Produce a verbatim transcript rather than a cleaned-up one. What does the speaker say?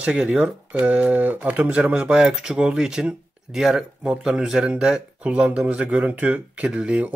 Geliyor. E, atomizerimiz bayağı küçük olduğu için diğer modların üzerinde kullandığımızda görüntü kirliliği.